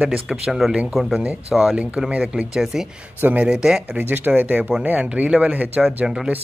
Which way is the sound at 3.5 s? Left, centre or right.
Centre.